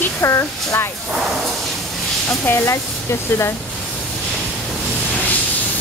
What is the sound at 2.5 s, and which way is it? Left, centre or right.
Speech, left.